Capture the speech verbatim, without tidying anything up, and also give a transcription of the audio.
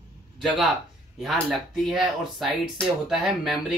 जगह यहाँ लगती है और साइड से होता है मेमोरी।